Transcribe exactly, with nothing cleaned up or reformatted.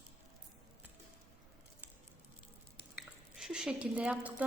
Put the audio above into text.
Şu şekilde yaptıktan